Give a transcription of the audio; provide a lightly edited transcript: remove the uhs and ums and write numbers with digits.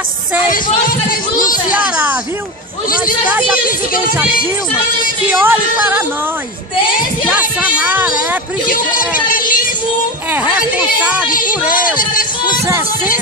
Seca no Ceará, viu? Mas pede a presidente Dilma que olhe para nós. Que a Samara é responsável por eu, por